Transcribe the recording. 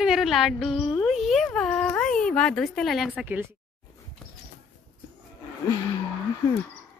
मेरो लाडू ये बाबा ये बा दोस्त लाल्याङ सकेल।